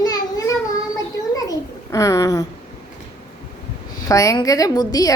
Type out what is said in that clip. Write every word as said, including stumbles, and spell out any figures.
എങ്ങനെ പോകാൻ പറ്റുമെന്ന് അറിയത്തില്ല. ആ, ഭയങ്കര ബുദ്ധിയാ.